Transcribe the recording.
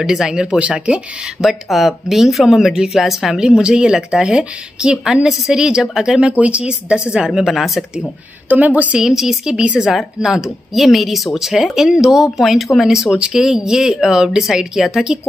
Designer पोशाकें, but being from a middle class family मुझे ये लगता है कि अननेसेसरी जब अगर मैं कोई चीज़ 10,000 में बना सकती हूँ तो मैं वो सेम चीज़ के 20,000 ना दूँ, ये मेरी सोच है। इन दो पॉइंट को मैंने सोच के ये डिसाइड किया था कि।